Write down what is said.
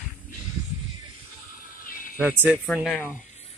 That's it for now.